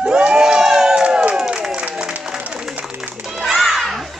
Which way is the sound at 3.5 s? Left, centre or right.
Centre.